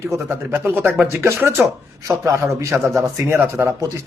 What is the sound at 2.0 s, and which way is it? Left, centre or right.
Speech, right.